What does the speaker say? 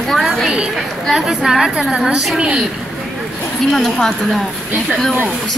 Wanna be. Life is not a 楽しみ。今のパートのラップを教